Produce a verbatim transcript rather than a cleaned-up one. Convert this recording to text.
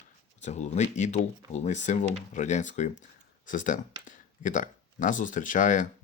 Це головний ідол, головний символ радянської системи. І так, нас зустрічає.